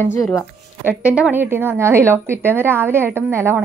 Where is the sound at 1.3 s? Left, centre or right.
Right.